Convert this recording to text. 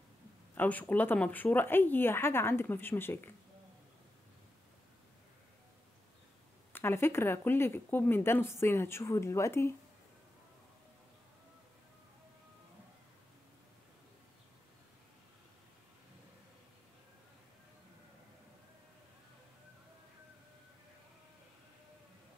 أو شوكولاتة مبشوره، اي حاجة عندك مفيش مشاكل. على فكرة كل كوب من ده نصين، هتشوفوا دلوقتي.